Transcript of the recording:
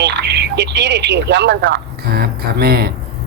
เอฟซีได้ถืกนำมันเถาะ ครับ ครับแม่